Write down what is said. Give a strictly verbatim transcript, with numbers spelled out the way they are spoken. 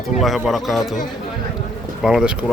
রহমতুল্লাহ বারাকাত। Bangladesh.